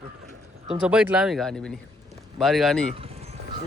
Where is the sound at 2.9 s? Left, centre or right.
Right.